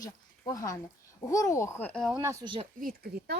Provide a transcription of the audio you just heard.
Погано. Горох у нас уже відквітав.